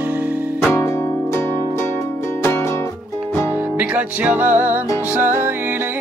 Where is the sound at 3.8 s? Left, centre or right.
Centre.